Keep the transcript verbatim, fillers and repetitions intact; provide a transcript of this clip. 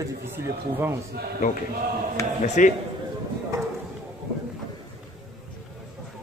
Difficile, éprouvant aussi. Ok. Merci.